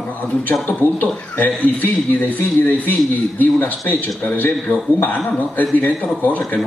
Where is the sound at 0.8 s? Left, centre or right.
Left.